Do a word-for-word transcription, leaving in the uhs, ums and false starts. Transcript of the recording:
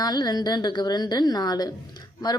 நாலு ரெண்டு ரெண்டு இருக்குது, ரெண்டு ரெண்டு நாலு. மறுபடியும்.